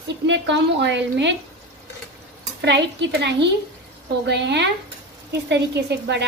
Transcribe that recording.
इतने कम ऑयल में फ्राइड की तरह ही हो गए हैं। इस तरीके से एक बार।